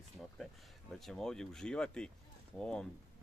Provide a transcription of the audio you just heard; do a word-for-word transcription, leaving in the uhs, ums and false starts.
Snote, da ćemo ovdje uživati u ovom.